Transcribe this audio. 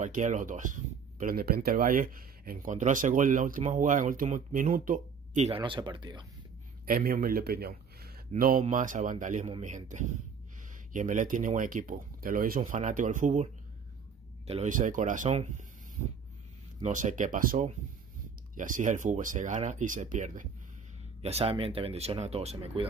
Cualquiera de los dos. Pero Independiente del Valle encontró ese gol en la última jugada, en el último minuto, y ganó ese partido. Es mi humilde opinión. No más al vandalismo, mi gente. Y Emelec tiene buen equipo. Te lo hizo un fanático del fútbol. Te lo hice de corazón. No sé qué pasó. Y así es el fútbol. Se gana y se pierde. Ya saben, mi gente, bendiciones a todos. Se me cuidan.